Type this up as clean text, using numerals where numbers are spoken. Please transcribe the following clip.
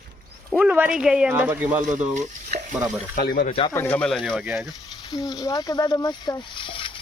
ઉલ વરી ગઈ અંદર. આ બાકી માલ બધો બરાબર, ખાલી માથે ચાર પાંચ ગમેલા જેવા ગયા છે. બાકી બધો મસ્ત.